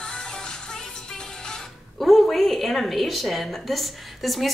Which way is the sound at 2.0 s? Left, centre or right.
Centre.